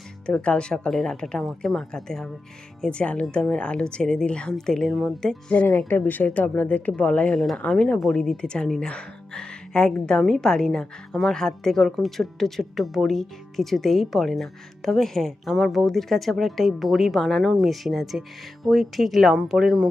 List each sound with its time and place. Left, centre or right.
0.3 s speech: centre